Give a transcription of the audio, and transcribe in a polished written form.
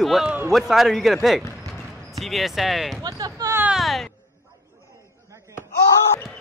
What side are you gonna pick? TVSA. What the fuck? Oh!